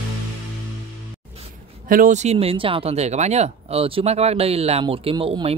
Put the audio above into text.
Hello, xin mến chào toàn thể các bác nhé. Ở trước mắt các bác đây là một cái mẫu máy.